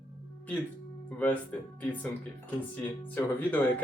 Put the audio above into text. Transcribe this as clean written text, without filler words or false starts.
Підвести підсумки в кінці цього відео, яке.